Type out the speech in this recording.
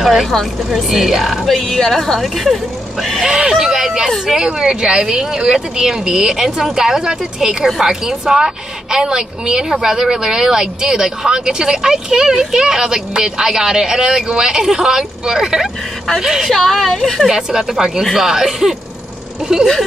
Or honk the person. Yeah. But you gotta honk. You guys, yesterday we were driving, we were at the DMV, and some guy was about to take her parking spot, and like me and her brother were literally like, dude, like honk, and she's like, I can't, I can't. And I was like, bitch, I got it. And I like went and honked for her. I'm shy. Guess who got the parking spot?